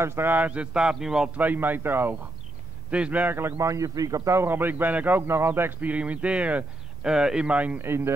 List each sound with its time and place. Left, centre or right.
0.0 s speech: right; by 1.4 s centre
1.4 s a man's voice: right
2.9 s a man's voice: centre
3.3 s a man's voice: right; by 7.8 s centre
7.8 s speech: right